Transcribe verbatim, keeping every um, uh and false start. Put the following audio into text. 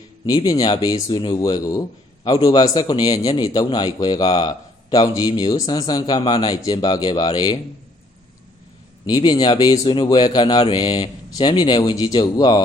နည်းပညာပေးဆွေးနွေးပွဲကို အောက်တိုဘာဆယ့်ခုနစ်ရက်ညနေသုံးနာရီခွဲက တောင်ကြီးမြို့စန်းစန်းခမ်းမ၌ကျင်းပခဲ့ပါတယ်။နည်းပညာပေးဆွေးနွေးပွဲအခမ်းအနားတွင် ရှမ်းပြည်နယ်ဝန်ကြီးချုပ်ဦးအောင်